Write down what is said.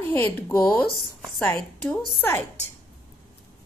Head goes side to side.